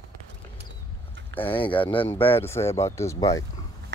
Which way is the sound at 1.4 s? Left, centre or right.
Centre.